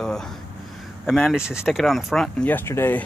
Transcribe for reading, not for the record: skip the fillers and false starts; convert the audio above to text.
I managed to stick it on the front, and yesterday